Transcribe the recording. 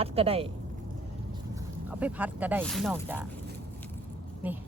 ดก็ได้ เอาไปผัดก็ได้พี่น้องจ้า นี่